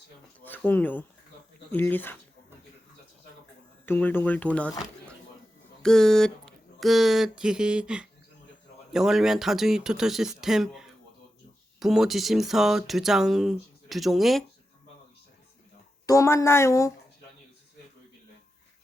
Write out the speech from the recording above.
수공룡 1, 2, 3 둥글둥글 도넛. 끝. 끝. 히히. 영어를 위한 다중이 토털 시스템 부모 지심서 2장 2종에 또 만나요.